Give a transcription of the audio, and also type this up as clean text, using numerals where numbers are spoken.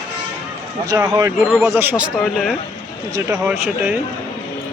যা হয় গরুর বাজার সস্তা হইলে যেটা হয় সেটাই।